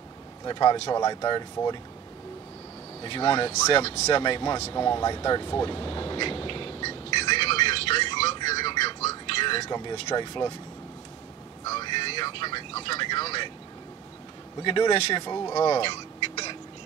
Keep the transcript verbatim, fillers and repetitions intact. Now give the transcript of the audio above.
They probably charge like thirty, forty. If you want it seven, seven, eight months, it's gonna want like thirty, forty. Is it gonna be a straight fluffy or is it gonna be a fluffy carrier? It's gonna be a straight fluffy. Oh yeah, yeah. I'm trying to, I'm trying to get on that. We can do that shit, fool. Uh, You, you got,